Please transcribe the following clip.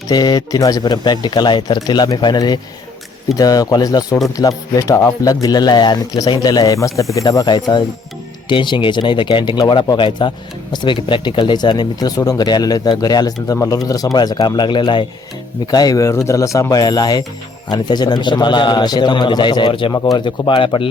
ते 3 वाजेपर्यंत प्रॅक्टिकल आहे. तर तिला मी फायनली इथं कॉलेजला सोडून तिला बेस्ट ऑफ लक दिलेला आहे आणि तिला सांगितलेलं आहे, मस्तपैकी डबा खायचा, टेन्शन घ्यायचं नाही. तर कॅन्टीनला वडापाव खायचा, मस्तपैकी प्रॅक्टिकल द्यायचं. आणि मी तिला सोडून घरी आलेलो आहे. तर घरी आल्यानंतर मला रुद्र सांभाळायचं काम लागलेलं आहे. मी काही वेळ रुद्राला सांभाळायला आहे आणि त्याच्यानंतर मला शेतामध्ये जायचं आहे. मकावरती खूप आळ्या पडल्या.